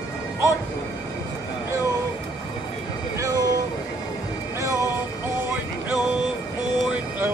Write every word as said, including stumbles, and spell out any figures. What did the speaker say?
I L L L I L I.